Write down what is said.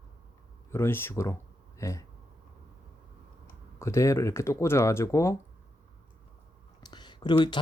이런 식으로, 예. 그대로 이렇게 또 꽂아 가지고, 그리고.